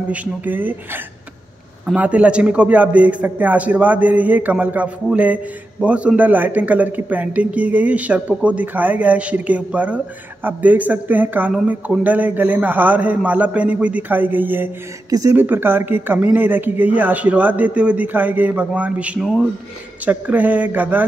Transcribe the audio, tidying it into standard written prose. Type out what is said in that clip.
विष्णु के। माता लक्ष्मी को भी आप देख सकते हैं, आशीर्वाद दे रही है। कमल का फूल है, बहुत सुंदर लाइटिंग कलर की पेंटिंग की गई है। सर्प को दिखाया गया है सिर के ऊपर, आप देख सकते हैं। कानों में कुंडल है, गले में हार है, माला पहनी हुई दिखाई गई है। किसी भी प्रकार की कमी नहीं रखी गई है। आशीर्वाद देते हुए दिखाई गए भगवान विष्णु। चक्र है, गदा।